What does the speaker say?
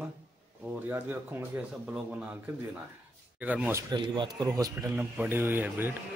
और याद भी रखूँगा कि ऐसा ब्लॉग बना के देना है। अगर मैं हॉस्पिटल की बात करूँ, हॉस्पिटल में पड़ी हुई है भीड़।